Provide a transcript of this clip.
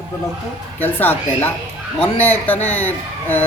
ಅಂತೂ ಕೆಲಸ ಆಗ್ತಾಯಿಲ್ಲ. ಮೊನ್ನೆ ತಾನೇ.